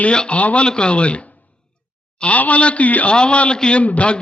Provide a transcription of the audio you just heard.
ఆవాలు కావాలి. ఆవాలకి ఏం?